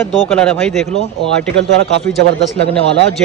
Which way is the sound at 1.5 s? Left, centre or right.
Right.